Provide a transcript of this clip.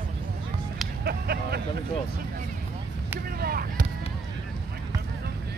7-12. Give me the rock.